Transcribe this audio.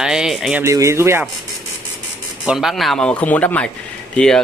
Đấy, anh em lưu ý giúp em. Còn bác nào mà không muốn đắp mạch thì.